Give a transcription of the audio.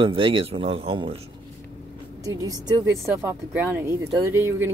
In Vegas when I was homeless. Dude, you still get stuff off the ground and eat it. The other day you were going to